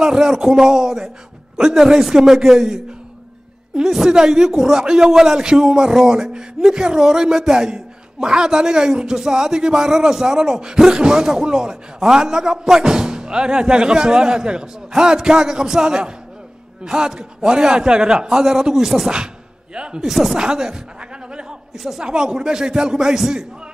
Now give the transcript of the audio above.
Reer kuma oode, cidna rayska ma geeye. Nin sidaa idinku raaciyo walaalkii uma roone, ninka rooray ma daayi. Maxaad aniga irujisaa? Adigii baa rara saaranoo riqi maanta ku noole. Anaga bay. Haadkaaga qabso, waar haadkaaga qabso. Haadkaaga qabsa adeer, haadka waryaa. Haadkaaga raac. Adeer, adigu isa sax, isa sax adeer, isa sax baan kuri. Meesha itaalkuma haysidi.